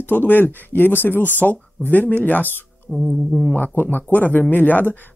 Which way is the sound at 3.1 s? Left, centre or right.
Centre.